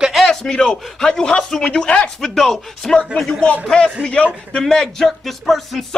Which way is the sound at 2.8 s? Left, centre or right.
Centre.